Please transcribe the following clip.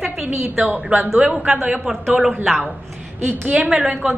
Este pinito lo anduve buscando yo por todos los lados. ¿Y quién me lo encontró?